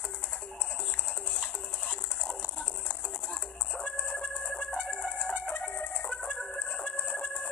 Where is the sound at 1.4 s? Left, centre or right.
Left.